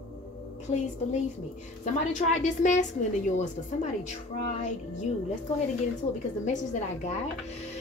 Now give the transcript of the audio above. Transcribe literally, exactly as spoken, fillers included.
Please believe me. Somebody tried this masculine of yours, but somebody tried you. Let's go ahead and get into it because the message that I got.